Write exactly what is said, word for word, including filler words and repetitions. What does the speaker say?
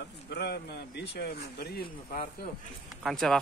Bir oymi, besh oymi, bir yilmi, farqi yo'q. Qancha vaqt?